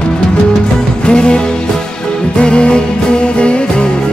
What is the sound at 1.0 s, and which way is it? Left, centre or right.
Music, centre.